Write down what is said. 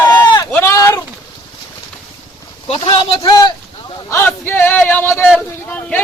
ওনার কথা মতে আজকে এই আমাদের।